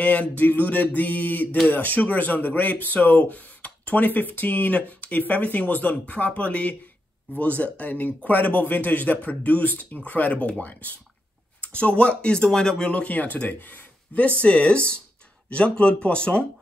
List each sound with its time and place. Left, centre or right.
0.0 s a sound: left
0.4 s speech: left
14.4 s speech: left